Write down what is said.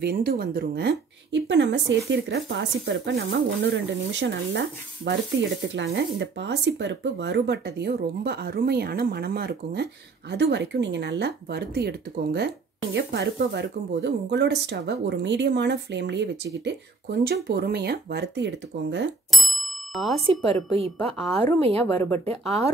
வெந்து வந்துருங்க. இப்போ நம்ம சேர்த்திருக்கிற பாசிப்பருப்பை நம்ம 1-2 நிமிஷம் நல்லா வறுத்து எடுத்துக்கலாங்க. இந்த பாசிப்பருப்பு வறுபட்டதையும் ரொம்ப அருமையான மணமாக இருக்குங்க. அது வரைக்கும் நீங்கள் நல்லா வறுத்து எடுத்துக்கோங்க. நீங்கள் பருப்பை வறுக்கும் போது உங்களோட ஸ்டவ்வை ஒரு மீடியமான ஃப்ளேம்லேயே வச்சுக்கிட்டு கொஞ்சம் பொறுமையாக வறுத்து எடுத்துக்கோங்க. பாசிப்பருப்பு இப்போ அருமையாக வறுபட்டு